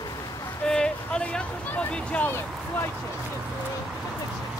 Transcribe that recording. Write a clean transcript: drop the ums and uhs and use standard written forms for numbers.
Ale ja coś powiedziałem. Słuchajcie, nie będę krzyczał.